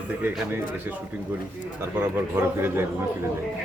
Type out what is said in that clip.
থেকে এখানে এসে শুটিং করি, তারপর আবার ঘরে ফিরে যাই, রুমে ফিরে যাই।